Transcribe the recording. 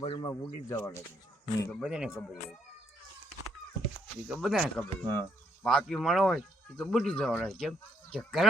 બરમાં ઉડી જવાના છે. એ તો બધાને ખબર હોય, એ તો બધાને ખબર હોય. પાપી માણસ હોય એ તો બુડી જવાના છે. કેમ કે.